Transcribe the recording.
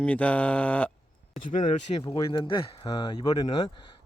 입니다. 주변을 열심히 보고 있는데 이번에는